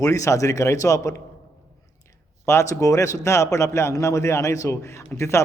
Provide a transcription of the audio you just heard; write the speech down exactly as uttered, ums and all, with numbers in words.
होळी साजरी करायचो आपण. पाच गोवऱ्यासुद्धा आपण आपल्या अंगणामध्ये आणायचो आणि तिथं.